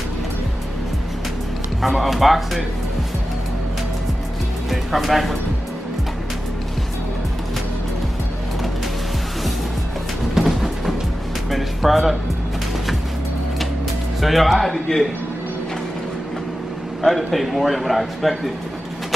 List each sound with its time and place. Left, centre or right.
1.8 s a man's voice: centre
4.6 s speech: centre
10.3 s a sound: centre
11.5 s music: centre
14.2 s a man's voice: centre
17.0 s a man's voice: centre